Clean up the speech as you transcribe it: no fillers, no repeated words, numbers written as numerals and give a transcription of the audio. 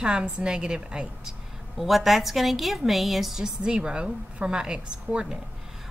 Times negative 8. Well, what that's going to give me is just 0 for my x coordinate.